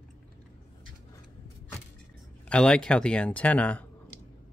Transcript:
I like how the antenna